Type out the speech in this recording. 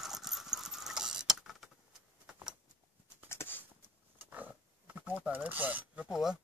Gorx daic buatc wuov.